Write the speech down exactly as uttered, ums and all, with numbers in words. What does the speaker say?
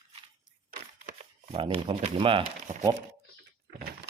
มานี่ผมก็สิมาประกบ